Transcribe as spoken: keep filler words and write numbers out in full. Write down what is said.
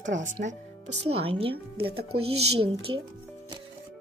Прекрасне послання для такої жінки.